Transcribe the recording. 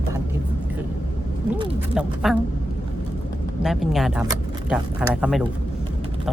ทันที่สุดคือ นี่ขนมปัง ได้เป็นงาดำกับอะไรก็ไม่รู้